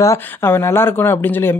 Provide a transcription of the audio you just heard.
அவன் நல்லா இருக்கணும் அப்படின்னு சொல்லி.